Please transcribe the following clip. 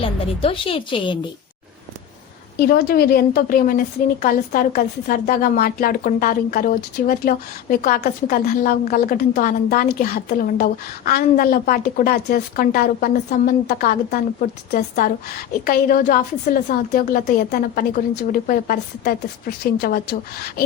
అందరితో షేర్ చేయండి. ఈరోజు మీరు ఎంతో ప్రియమైన స్త్రీని కలుస్తారు. కలిసి సరదాగా మాట్లాడుకుంటారు. ఇంకా రోజు చివరిలో మీకు ఆకస్మిక ధనలాభం కలగడంతో ఆనందానికి హద్దులు ఉండవు. ఆనందంలో పార్టీ కూడా చేసుకుంటారు. పన్ను సంబంధిత కాగితాన్ని పూర్తి చేస్తారు. ఇక ఈరోజు ఆఫీసులో సహోద్యోగులతో ఏదైనా పని గురించి విడిపోయే పరిస్థితి అయితే సృష్టించవచ్చు.